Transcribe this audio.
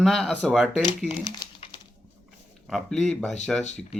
असं वाटेल की आपली भाषा शिकली.